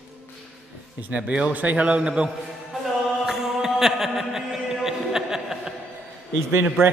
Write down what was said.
Here's Nabil. Say hello, Nabil. Hello, Nabil. He's been a